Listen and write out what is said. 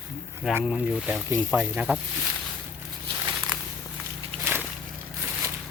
รังมันอยู่แต่กิ่งไฟนะครับ